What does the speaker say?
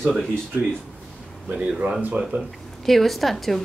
So the history is when it runs, what happened? He will start to.